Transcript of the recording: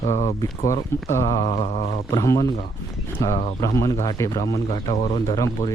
बिकोर ब्राह्मणगाव, ब्राह्मण घाट आहे. ब्राह्मण घाटावरून धरमपुरी.